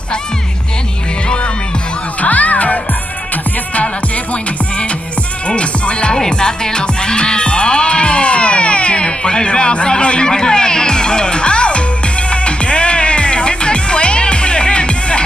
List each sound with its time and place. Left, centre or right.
2.1 s music: left
5.5 s speech: left
6.1 s music: centre